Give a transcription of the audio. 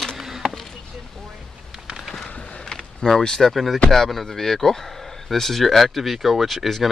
Now we step into the cabin of the vehicle. This is your ActiveEco, which is going